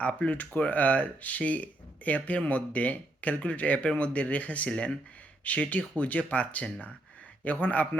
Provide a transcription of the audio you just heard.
Upload সেই অ্যাপের মধ্যে, ক্যালকুলেটর অ্যাপের মধ্যে রেখেছিলেন, সেটি খুঁজে পাচ্ছেন না। এখন আপনার।